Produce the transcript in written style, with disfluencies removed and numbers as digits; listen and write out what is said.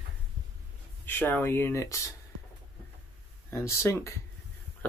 Shower unit and sink.